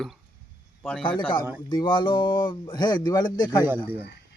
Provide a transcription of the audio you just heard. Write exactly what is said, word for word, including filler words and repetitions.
ખાલી કા- દિવાલો હે, દિવાલ જ દેખાય. દિવાલ.